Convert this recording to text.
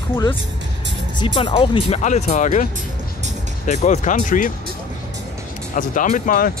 Cooles. Sieht man auch nicht mehr alle Tage. Der Golf Country. Also damit mal.